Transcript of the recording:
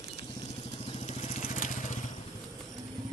(no speech)